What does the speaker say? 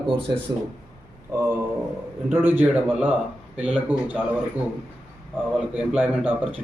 Courses introduce చేయడం వల్ల పిల్లలకు చాలా వరకు వాళ్ళకు ఎంప్లాయ్మెంట్ ఆపర్చునిటీ.